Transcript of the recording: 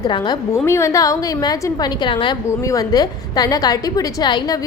பூமி வந்து அவங்க இமேஜின் பண்ணிக்கிறாங்க. பூமி வந்து தன்னை கட்டி பிடிச்சி I love you.